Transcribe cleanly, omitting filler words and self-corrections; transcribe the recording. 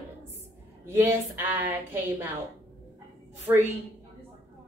Yes, I came out free.